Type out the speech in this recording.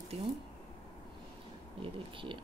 हूँ। ये देखिए।